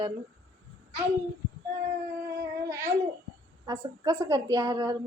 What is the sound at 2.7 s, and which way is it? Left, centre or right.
Speech, centre.